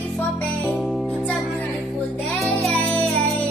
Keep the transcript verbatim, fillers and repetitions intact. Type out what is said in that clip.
For pay. It's a beautiful day.